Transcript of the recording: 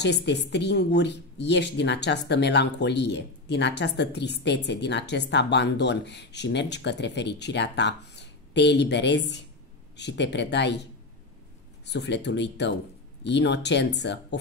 Aceste stringuri ieși din această melancolie, din această tristețe, din acest abandon și mergi către fericirea ta. Te eliberezi și te predai sufletului tău. Inocență, o